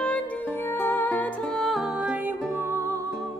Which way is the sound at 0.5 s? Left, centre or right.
Left.